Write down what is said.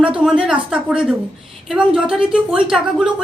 আমরা তোমাদের রাস্তা করে দেবো, এবং যথারীতি ওই টাকাগুলো।